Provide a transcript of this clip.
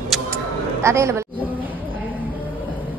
தரையில்.